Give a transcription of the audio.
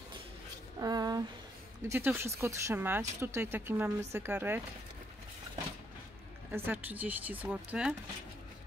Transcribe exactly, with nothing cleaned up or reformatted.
Gdzie to wszystko trzymać? Tutaj taki mamy zegarek za trzydzieści złotych.